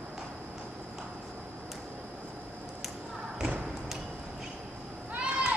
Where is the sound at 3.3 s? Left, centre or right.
Right.